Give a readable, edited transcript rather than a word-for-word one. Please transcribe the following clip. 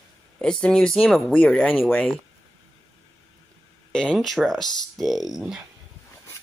It's the Museum of Weird anyway. Interesting.